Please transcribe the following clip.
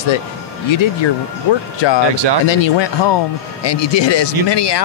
That you did your work job, and then you went home and you did as many